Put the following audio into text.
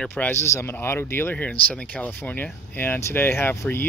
Enterprises. I'm an auto dealer here in Southern California, and today I have for you